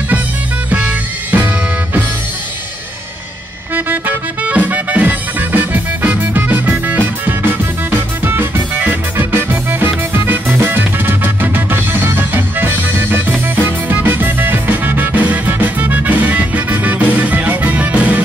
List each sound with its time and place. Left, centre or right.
0.7 s music: centre
4.5 s music: centre